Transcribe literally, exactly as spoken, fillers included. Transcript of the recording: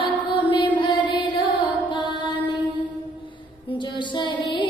आँखों में भर लो पानी, जो शहीद।